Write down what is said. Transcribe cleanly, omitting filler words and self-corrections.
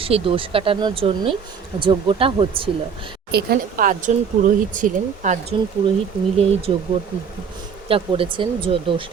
সেই দোষ কাটানোর জন্যই যজ্ঞটা হচ্ছিল। এখানে পাঁচজন পুরোহিত ছিলেন, পাঁচজন পুরোহিত মিলে এই যজ্ঞটা করেছেন দোষ।